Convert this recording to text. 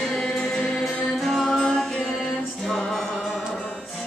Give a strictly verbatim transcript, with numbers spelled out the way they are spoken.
Against us.